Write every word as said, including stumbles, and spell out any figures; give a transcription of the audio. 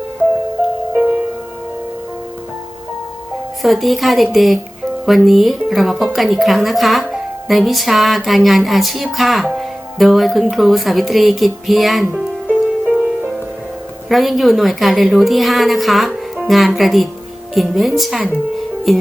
สวัสดีค่ะเด็กๆ วันนี้เรามาพบกันอีกครั้งนะคะ ในวิชาการงานอาชีพค่ะ โดยคุณครูสาวิตรีกิจเพียร เรายังอยู่หน่วยการเรียนรู้ที่ ห้า นะคะ งานประดิษฐ์ Invention.